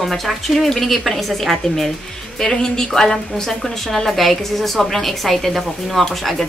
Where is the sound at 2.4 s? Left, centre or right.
Centre.